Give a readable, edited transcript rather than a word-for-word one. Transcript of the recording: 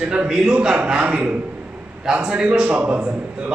সেটা মিলুক আর না মিলুক, ডান সাইডে গুলো সব বাদ যাবে। তাহলে।